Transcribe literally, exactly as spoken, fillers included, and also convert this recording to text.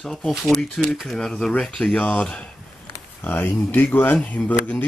Tarpon forty-two came out of the Reckler yard uh, in Digoin in Burgundy.